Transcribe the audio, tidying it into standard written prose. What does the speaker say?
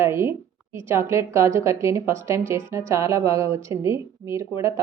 ఈ చాక్లెట్ కాజు కట్లీని first time చేసినా చాలా బాగా వచ్చింది. మీరు కూడా.